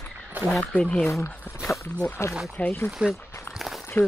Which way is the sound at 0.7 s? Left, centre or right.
Left.